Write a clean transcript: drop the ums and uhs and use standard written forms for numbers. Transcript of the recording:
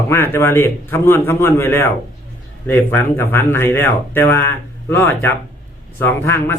อกมาแต่ว่าเลขคำนวณไว้แล้ว เลขฝันกับฝันให้แล้ว แต่ว่ารอจับสองทางมา